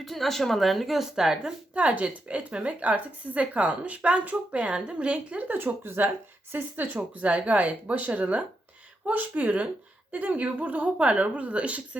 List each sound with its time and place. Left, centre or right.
0.0 s speech: centre; by 5.5 s right
5.5 s speech: right
6.9 s speech: right